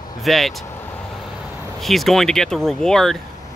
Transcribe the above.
that he's going to get the reward.